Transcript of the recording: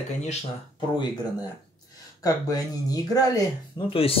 Конечно, проигранная. Как бы они ни играли, ну то есть.